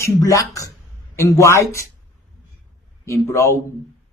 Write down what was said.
In black, in white, in brown.